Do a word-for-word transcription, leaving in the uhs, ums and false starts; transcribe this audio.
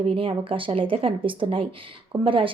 వినే అవకాశాలు అయితే కనిపిస్తున్నాయి. కుంభరాశి.